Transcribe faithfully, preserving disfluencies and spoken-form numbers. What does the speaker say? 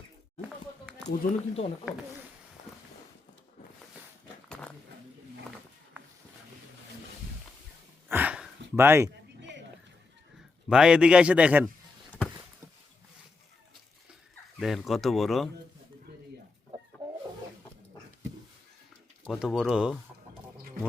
ওজনও কিন্তু অনেক কম। ভাই ভাই এদিকে এসে দেখেন, দেখেন কত বড়, কত বড়।